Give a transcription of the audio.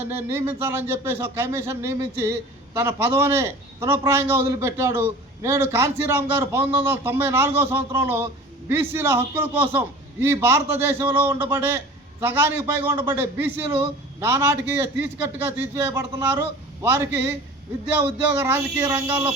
నియమించాలని చెప్పేసి ఒక కమిషన్ నియమించి తన పదవిని తృణప్రాయంగా వదిలిపెట్టాడు. నేడు కాన్షీరామ్ గారు 1994వ సంవత్సరంలో బీసీల హక్కుల కోసం ఈ భారతదేశంలో ఉండబడే సగానికి పైగా ఉండబడే బీసీలు నానాటికి తీసికట్టుగా తీసివేయబడుతున్నారు. వారికి విద్యా, ఉద్యోగ, రాజకీయ రంగాల్లో.